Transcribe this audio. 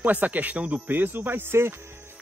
Essa questão do peso vai ser